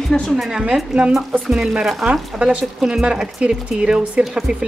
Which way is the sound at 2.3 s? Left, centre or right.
Centre.